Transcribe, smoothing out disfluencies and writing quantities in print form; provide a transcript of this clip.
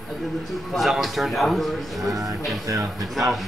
Is that one turned on? I can't tell. It's not.